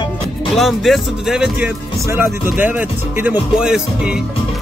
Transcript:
Uglavnom, 10 do 9 je, sve radi do 9, idemo pojest i.